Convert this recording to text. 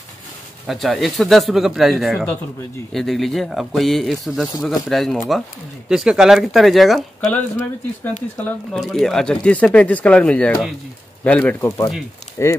अच्छा, 110 रुपये का प्राइस रहेगा। 110 रुपये जी। ये देख लीजिए, आपको ये 110 रुपये का प्राइस में होगा। तो इसका कलर कितना रह जाएगा? कलर इसमें भी 30-35 कलर नॉर्मली। अच्छा, 30 से 35 कलर मिल जाएगा जी। वेलवेट के ऊपर। ये।